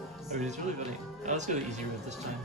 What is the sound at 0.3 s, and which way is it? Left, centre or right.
Speech, right.